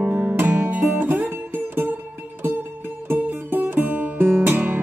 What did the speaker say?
(no speech)